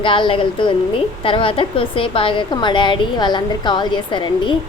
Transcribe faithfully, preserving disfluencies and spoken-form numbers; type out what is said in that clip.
గాలి తగులుతూ ఉంది. తర్వాత కొద్దిసేపు ఆగాక మా డాడీ వాళ్ళందరూ కాల్ చేశారండి.